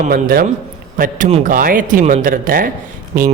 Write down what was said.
மந்திரம் மற்றும் காயத்ரி மந்திரத்தை நீங்கள்.